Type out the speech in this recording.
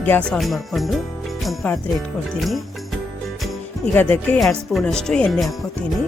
Gas on ಮಾಡಿಕೊಂಡು ಒಂದು ಪಾತ್ರೆ ಇಟ್ಕೊಳ್ತೀನಿ. ಈಗ ಅದಕ್ಕೆ 2 ಸ್ಪೂನಷ್ಟು ಎಣ್ಣೆ ಹಾಕ್ಕೋತೀನಿ.